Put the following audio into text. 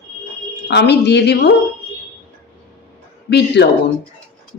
আমি দিয়ে দিব বিট লবণ।